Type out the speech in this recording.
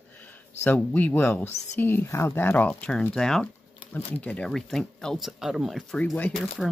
So we will see how that all turns out. Let me get everything else out of my freeway here for a